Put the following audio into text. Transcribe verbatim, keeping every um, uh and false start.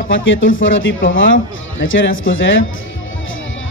Pachetul fără diplomă, ne cerem scuze.